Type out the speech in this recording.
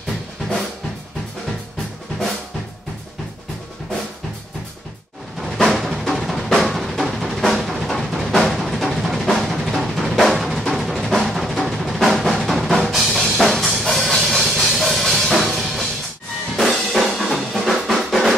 (no speech)